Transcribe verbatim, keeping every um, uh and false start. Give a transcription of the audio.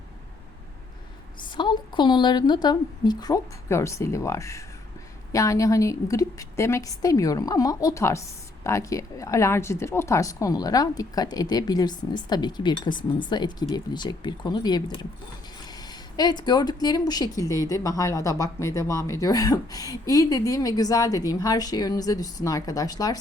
Sağlık konularında da mikrop görseli var. Yani hani grip demek istemiyorum ama o tarz, belki alerjidir, o tarz konulara dikkat edebilirsiniz. Tabii ki bir kısmınızı etkileyebilecek bir konu diyebilirim. Evet, gördüklerim bu şekildeydi. Ben hala da bakmaya devam ediyorum. İyi dediğim ve güzel dediğim her şey önünüze düşsün arkadaşlar.